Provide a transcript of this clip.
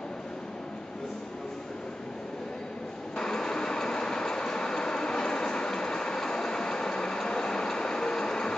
(no speech)